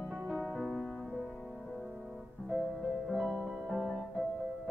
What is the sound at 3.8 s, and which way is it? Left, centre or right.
Music, centre.